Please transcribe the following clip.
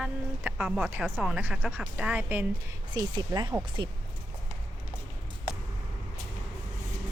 เบาะแถว 2 นะคะ ก็พับได้เป็น 40 และ 60